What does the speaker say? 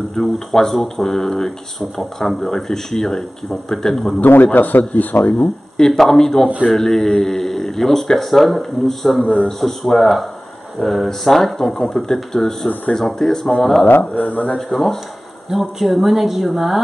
Deux ou trois autres qui sont en train de réfléchir et qui vont peut-être nous Dont les personnes qui sont avec vous. Et parmi donc les 11 personnes, nous sommes ce soir 5, donc on peut peut-être se présenter à ce moment-là. Voilà. Mona, tu commences? Donc Mona Guillaumard,